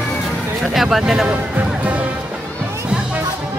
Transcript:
Ate, abante na po.